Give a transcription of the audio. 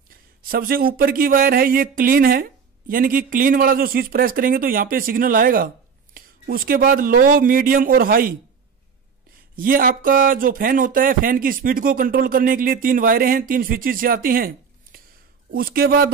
सबसे ऊपर की वायर है ये क्लीन है, यानी कि क्लीन वाला जो स्विच प्रेस करेंगे तो यहाँ पे सिग्नल आएगा। उसके बाद लो, मीडियम और हाई, ये आपका जो फैन होता है फैन की स्पीड को कंट्रोल करने के लिए तीन वायरें हैं, तीन स्विचेस से आती हैं। उसके बाद।